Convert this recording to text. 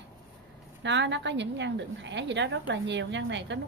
Đó, nó có những ngăn đựng thẻ gì đó rất là nhiều. Ngăn này có nút.